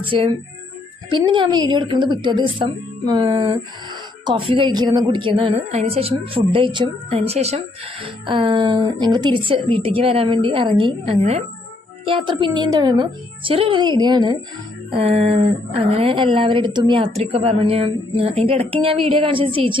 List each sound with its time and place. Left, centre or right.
0.0 s speech: right